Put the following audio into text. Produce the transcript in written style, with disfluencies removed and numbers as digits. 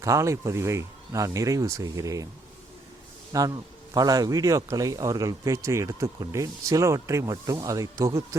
காலை பதிவை நான் நிறைவு செய்கிறேன். நான் பல வீடியோக்களை அவர்கள் பேச்சை எடுத்துக்கொண்டேன். சிலவற்றை மட்டும் அதை தொகுத்து.